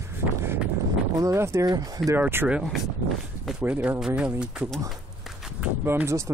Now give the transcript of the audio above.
On the left there are trails. That way they are really cool. But I'm just